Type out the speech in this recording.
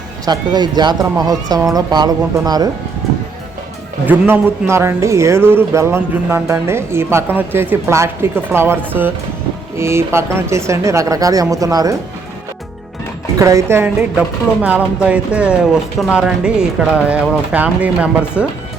చక్కగా ఈ జాతర మహోత్సవంలో పాల్గొంటున్నారు. జున్ను అమ్ముతున్నారండి, ఏలూరు బెల్లం జున్ను అంటండి. ఈ పక్కన వచ్చేసి ప్లాస్టిక్ ఫ్లవర్స్, ఈ పక్కన వచ్చేసి అండి రకరకాలు అమ్ముతున్నారు. ఇక్కడైతే అండి డప్పులు మేళంతో అయితే వస్తున్నారండి. ఇక్కడ ఎవరో ఫ్యామిలీ మెంబర్స్.